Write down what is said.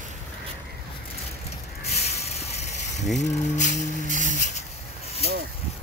No.